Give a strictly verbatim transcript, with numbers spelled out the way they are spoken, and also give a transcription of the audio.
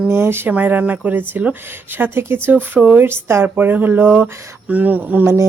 নিয়ে সেমাই রান্না করেছিল, সাথে কিছু ফ্রুটস, তারপরে হলো মানে।